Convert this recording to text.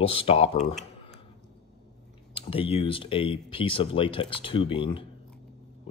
Stopper. They used a piece of latex tubing.